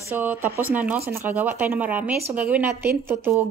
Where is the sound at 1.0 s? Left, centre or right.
Right.